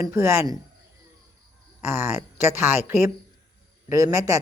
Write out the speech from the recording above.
เพื่อนๆ จะถ่ายคลิป หรือแม้แต่